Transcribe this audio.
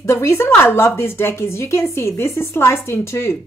The reason why I love this deck is you can see this is sliced in two.